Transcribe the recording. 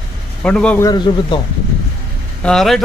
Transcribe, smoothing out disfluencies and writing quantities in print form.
పండుబాబు గారికి చూపిద్దాం. రైట్.